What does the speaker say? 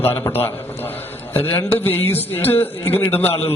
പ്രധാനപ്പെട്ടതാണ്. രണ്ട്, വേസ്റ്റ് ഇങ്ങനെ ഇടുന്ന ആളുകൾ.